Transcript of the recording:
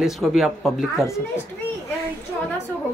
List को भी आप पब्लिक कर सकते हैं। लिस्ट भी 1400 हो।